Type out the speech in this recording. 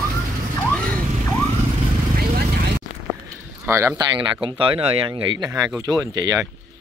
Hồi đám tang đã cũng tới nơi ăn nghỉ nè hai cô chú anh chị ơi.